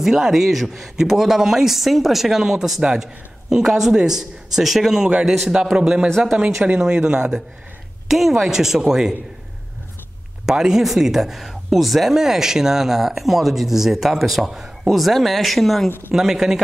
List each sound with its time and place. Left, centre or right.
0.0 s speech: centre
6.0 s speech: centre
6.3 s speech: right
8.1 s speech: centre
10.4 s speech: centre
16.1 s speech: centre